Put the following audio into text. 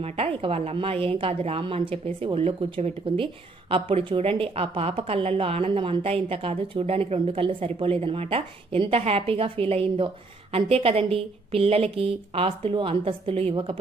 ఇక వాళ్ళమ్మ ఏం కాదు రామ్మ అని చెప్పేసి ఒళ్ళో కూర్చోబెట్టుకుంది. అప్పుడు చూడండి ఆ పాప కళ్ళల్లో ఆనందం అంతా ఇంత కాదు, చూడడానికి రెండు కళ్ళు సరిపోలేదనమాట. ఎంత హ్యాపీగా ఫీల్ అయ్యిందో. అంతే కదండి, పిల్లలకి ఆస్తులు అంతస్తులు ఇవ్వకపో.